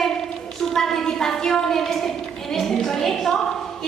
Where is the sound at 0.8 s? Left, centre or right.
Centre.